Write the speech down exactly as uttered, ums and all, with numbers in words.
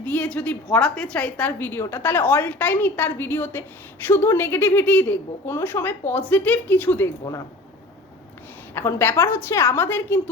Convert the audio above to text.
দিয়ে যদি ভরাতে চাই তার ভিডিওটা, তাহলে অল টাইমই তার ভিডিওতে শুধু নেগেটিভিটিই দেখবো, কোনো সময় পজিটিভ কিছু দেখবো না। এখন ব্যাপার হচ্ছে আমাদের কিন্তু।